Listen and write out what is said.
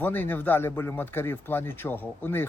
Вони невдалі були маткарі в плані чого? У них